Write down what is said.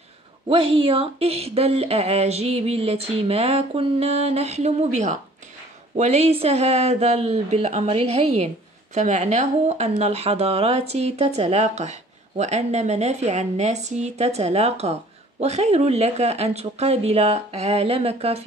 وهي إحدى الأعاجيب التي ما كنا نحلم بها. وليس هذا بالأمر الهين، فمعناه أن الحضارات تتلاقح، وأن منافع الناس تتلاقى، وخير لك أن تقابل عالمك.